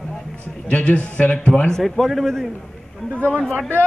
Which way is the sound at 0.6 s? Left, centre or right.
Left.